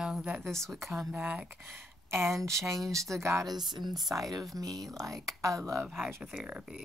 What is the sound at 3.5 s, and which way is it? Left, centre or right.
Speech, centre.